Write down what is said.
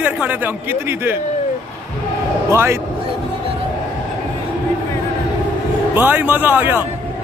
देर खड़े थे हम, कितनी देर भाई, भाई मजा आ गया।